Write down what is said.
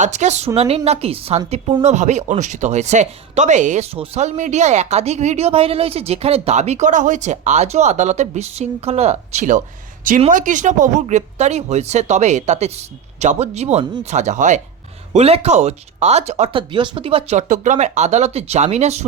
আজকের শুনানির নাকি শান্তিপূর্ণভাবেই অনুষ্ঠিত হয়েছে। তবে সোশ্যাল মিডিয়ায় একাধিক ভিডিও ভাইরাল হয়েছে, যেখানে দাবি করা হয়েছে আজও আদালতে বিশৃঙ্খলা ছিল। চিন্ময় কৃষ্ণ প্রভুর গ্রেপ্তারি হয়েছে, তবে তাতে যাবজ্জীবন সাজা হয়। উল্লেখ্য, আজ অর্থাৎ বৃহস্পতিবার চট্টগ্রামের আদালতে জামিনের।